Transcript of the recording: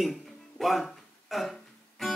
One.